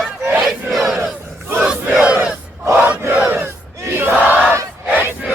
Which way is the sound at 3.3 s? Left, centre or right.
Right.